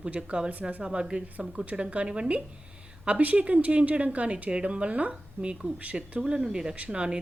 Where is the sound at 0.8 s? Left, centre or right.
Right.